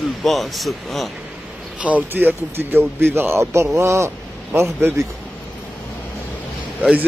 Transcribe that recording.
الباسط. ها خاوتي راكم تلقاو البضاعة برا، مرحبا بكم.